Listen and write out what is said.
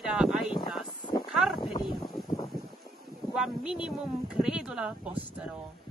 Aetas, carpe diem, quam minimum credula postero.